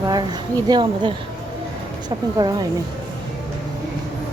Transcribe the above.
আর ঈদেও আমাদের শপিং করা হয়নি।